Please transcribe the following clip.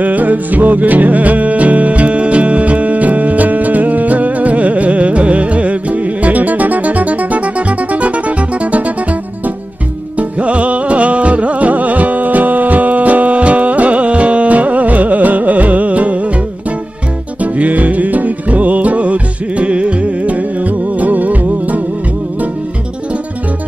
Zbog nje. Kara.